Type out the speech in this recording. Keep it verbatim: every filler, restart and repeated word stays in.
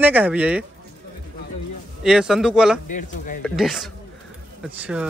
कितने का है भैया ये? ये संदूक वाला? डेढ़ सौ का है। डेढ़ सौ। अच्छा।